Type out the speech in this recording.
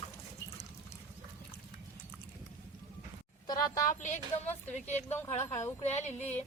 तर आता आपली एकदम मस्तपैकी एकदम खळाखळा उकळी आलेली आहे.